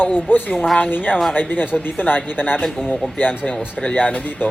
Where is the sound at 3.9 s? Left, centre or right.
Left.